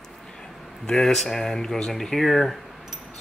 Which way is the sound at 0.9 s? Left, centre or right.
Centre.